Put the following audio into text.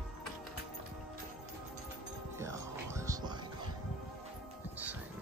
Yeah, it's like insane.